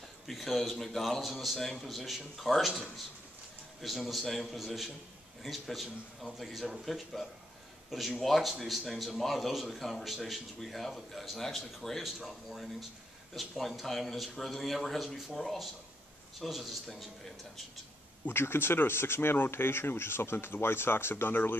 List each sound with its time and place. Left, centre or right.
0.3 s speech: centre
3.8 s speech: centre
18.3 s speech: left